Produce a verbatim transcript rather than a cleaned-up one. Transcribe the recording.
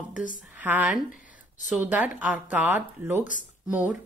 This hand so that our card looks more.